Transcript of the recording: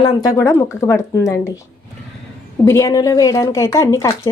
అంతా కూడా ముక్కకు పడుతుందండి. బిర్యానీలో వేయడానికి అయితే అన్నీ కట్.